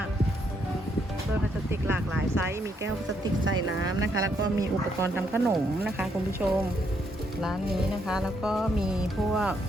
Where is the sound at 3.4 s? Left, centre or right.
Right.